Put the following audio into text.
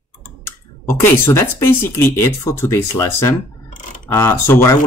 Okay, so that's basically it for today's lesson. So what I would